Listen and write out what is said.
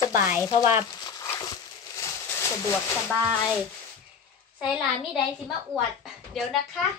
สบาย เพราะว่าสะดวกสบาย ใส่หลามีใดสิมาอวด เดี๋ยวนะคะ